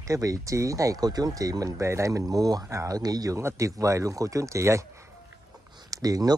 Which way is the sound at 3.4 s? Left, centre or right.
Right.